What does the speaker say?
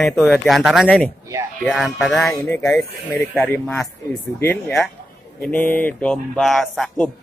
Itu diantaranya ini. Ya. Di antaranya ini guys milik dari Mas Izudin ya. Ini domba sakub.